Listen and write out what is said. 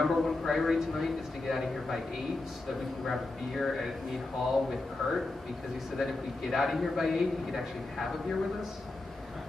Number one priority tonight is to get out of here by 8 so that we can grab a beer at Mead Hall with Kurt, because he said that if we get out of here by 8, he could actually have a beer with us.